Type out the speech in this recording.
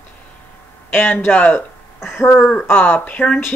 And her parentage.